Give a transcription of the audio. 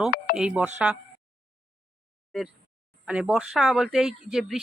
এই বর্ষা, মানে বর্ষা বলতে এই যে বৃষ্টি।